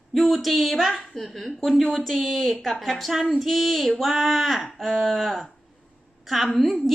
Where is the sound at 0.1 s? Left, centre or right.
Centre.